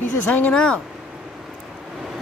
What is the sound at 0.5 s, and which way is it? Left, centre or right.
Speech, centre.